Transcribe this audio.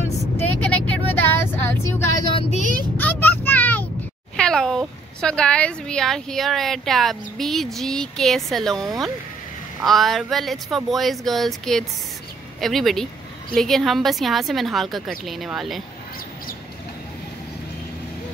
Stay connected with us. I'll see you guys on the other side. Hello. So guys, we are here at BGK Salon. और well, it's for boys, girls, kids, everybody. लेकिन हम बस यहाँ से मनहाल का cut लेने वाले हैं।